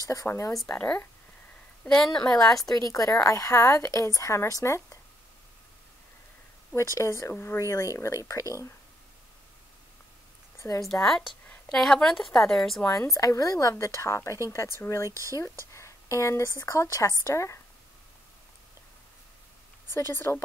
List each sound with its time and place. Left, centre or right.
0.0 s speech: left
0.7 s a woman's voice: centre
2.0 s a woman's voice: centre
2.7 s a woman's voice: left
7.0 s speech: left
10.6 s a woman's voice: left
10.9 s a woman's voice: centre
12.8 s a woman's voice: left
15.0 s speech: right
15.7 s a sound: left
16.5 s speech: left
19.9 s speech: left